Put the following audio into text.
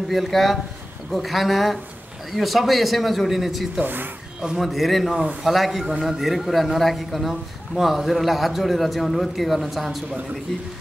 बेलुकाको खाना यो सबै यसैमा जोडिने चिज त हो नि। अब म धेरै नफलाकिकन, धेरै कुरा नराखिकन म हजुरहरूलाई हात जोडेर चाहिँ अनुरोध के गर्न चाहन्छु भनेदेखि।